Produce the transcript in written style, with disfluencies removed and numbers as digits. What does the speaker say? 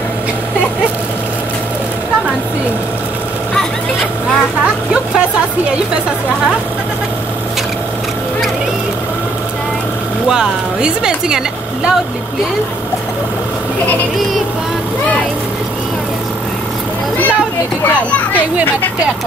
Come and sing. You face us here. You face us here. Huh? Wow. He's even singing loudly, please. Loudly, girl. Okay, we might.